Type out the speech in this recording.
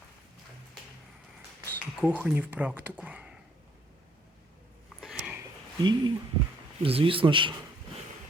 Закохані в практику. І, звісно ж,